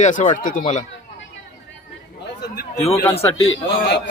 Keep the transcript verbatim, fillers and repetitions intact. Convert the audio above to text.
असं वाटतं तुम्हाला? युवकांसाठी.